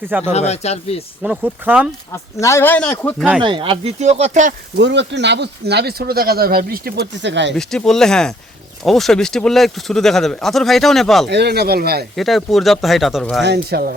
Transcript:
আতর ভাই। 4 পিস। কোনো খুদ খাম নাই ভাই, নাই খুদ খাম নাই। আর দ্বিতীয় কথা, গরু একটু নাভি ছোট দেখা যায় ভাই, বৃষ্টি পড়তেছে গায়ে। বৃষ্টি পড়লে হ্যাঁ অবশ্যই বৃষ্টি পড়লে একটু ছোট দেখা যাবে। আতর ভাই এটাও নেপাল? এটা নেপাল ভাই। এটা পর্যাপ্ত হাইট আতর ভাই। হ্যাঁ ইনশাআল্লাহ।